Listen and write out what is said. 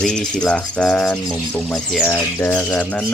Silahkan mumpung masih ada, karena.